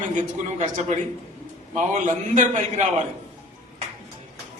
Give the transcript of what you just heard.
మేము తెచ్చుకున్నాం కష్టపడి. మా వాళ్ళందరూ పైకి రావాలి.